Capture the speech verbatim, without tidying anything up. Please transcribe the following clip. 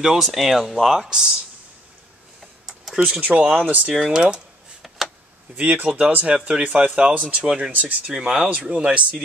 Windows and locks. Cruise control on the steering wheel. The vehicle does have thirty-five thousand two hundred sixty-three miles. Real nice C D.